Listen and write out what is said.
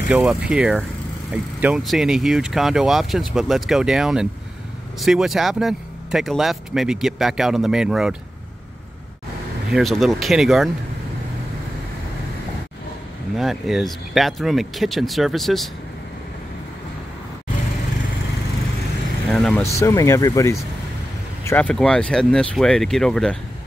Go up here. I don't see any huge condo options, but let's go down and see what's happening. Take a left, maybe get back out on the main road. Here's a little kindergarten. And that is bathroom and kitchen services. And I'm assuming everybody's traffic-wise heading this way to get over to